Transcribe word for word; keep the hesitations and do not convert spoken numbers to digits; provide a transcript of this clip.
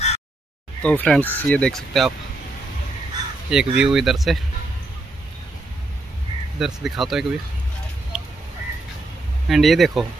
तो फ्रेंड्स ये देख सकते हैं आप एक व्यू इधर से, इधर से दिखाता हूँ एक व्यू। एंड ये देखो।